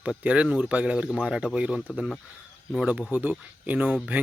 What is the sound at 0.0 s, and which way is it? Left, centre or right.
Speech, centre.